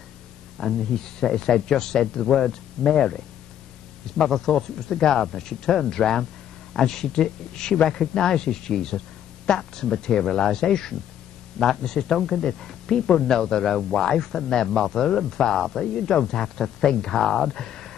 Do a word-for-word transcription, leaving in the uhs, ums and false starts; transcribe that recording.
And he said, just said the words, Mary. His mother thought it was the gardener. She turns round and she, she recognizes Jesus. That's a materialization, like Missus Duncan did. People know their own wife and their mother and father. You don't have to think hard.